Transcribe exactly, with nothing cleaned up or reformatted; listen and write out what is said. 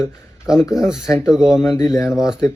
Concurrence centre government دی لین واسطے۔